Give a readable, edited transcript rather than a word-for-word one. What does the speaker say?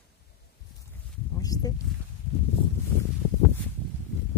Бачите?